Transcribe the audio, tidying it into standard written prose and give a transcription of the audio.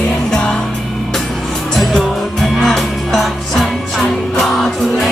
ยงดัง เธอโดดมานั่งตักฉัน ฉันก็ทุเล